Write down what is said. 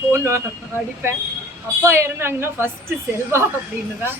Phone அடிப்பேன். அப்பா இறந்தாங்கன்னா first Selva அப்படின்னு தான்.